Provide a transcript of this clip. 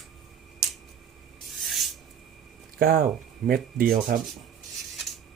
9 เม็ดเดียวครับ